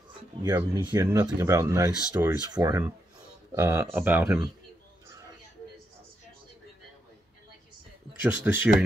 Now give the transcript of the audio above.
You hear nothing about nice stories for him, about him. Just this year,